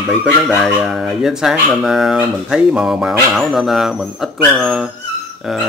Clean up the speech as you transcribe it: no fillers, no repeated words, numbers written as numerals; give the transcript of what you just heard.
Bị có vấn đề với ánh sáng nên mình thấy mờ mờ ảo ảo nên mình ít có.